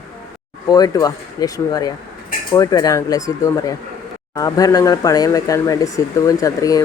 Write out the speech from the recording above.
പോയിട്ട് വാ, ലക്ഷ്മി പറയാം. പോയിട്ട് വരാം അങ്കിളെ, സിദ്ധുവും പറയാം. ആഭരണങ്ങൾ പണയം വെക്കാൻ വേണ്ടി സിദ്ധുവും ചന്ദ്രികയും.